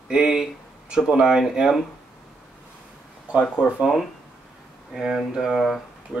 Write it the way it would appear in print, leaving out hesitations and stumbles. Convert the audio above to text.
A999M quad-core phone, and we're